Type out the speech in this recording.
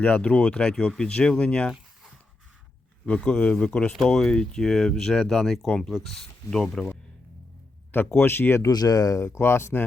Для другого, третього підживлення використовують вже даний комплекс добрива. Також є дуже класне.